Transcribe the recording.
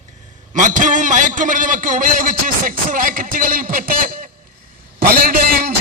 മദ്യവും മയക്കുമരുന്നുമൊക്കെ ഉപയോഗിച്ച് സെക്സ് റാക്കറ്റുകളിൽപ്പെട്ട് പലരുടെയും.